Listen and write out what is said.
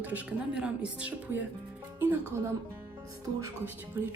Troszkę nabieram i strzepuję i nakładam wzdłuż kości policzków.